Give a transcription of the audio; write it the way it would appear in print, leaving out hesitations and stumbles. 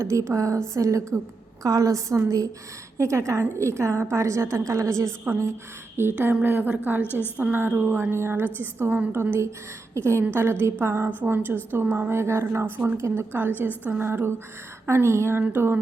దీప సెల్లుకు call వస్తుంది. ఇక పారిజాతం కలగజేసుకొని ఈ టైంలో ఎవరు కాల్ చేస్తున్నారు అని ఆలోచిస్తూ ఉంటుంది. ఇక ఇంతలో దీప ఫోన్ చూస్తూ మామయ్య గారు నా ఫోన్కి ఎందుకు కాల్ చేస్తున్నారు అని అంటూ.